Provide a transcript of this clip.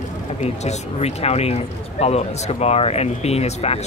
I mean, just recounting Pablo Escobar and being as